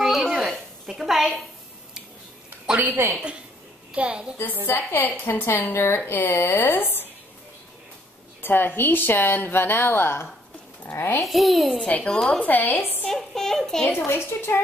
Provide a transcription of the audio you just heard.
Here, you do it. Take a bite. What do you think? Good. The second contender is Tahitian vanilla. All right. Take a little taste. You have to waste your turn.